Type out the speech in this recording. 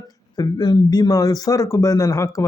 Bima yufarriku beynel hakkı.